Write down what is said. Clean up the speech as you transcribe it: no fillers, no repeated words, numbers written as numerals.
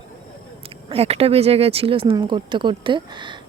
1টা বেজে গেছিলো স্নান করতে করতে।